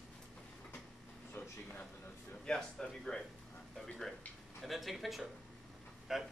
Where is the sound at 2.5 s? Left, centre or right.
Centre.